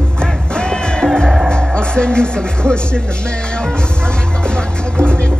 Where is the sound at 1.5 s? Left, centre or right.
Left.